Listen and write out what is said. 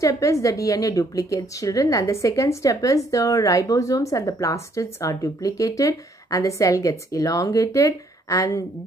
Step is the DNA duplicates, children, and the second step is the ribosomes and the plastids are duplicated and the cell gets elongated, and